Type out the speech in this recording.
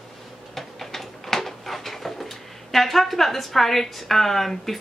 Now, I talked about this product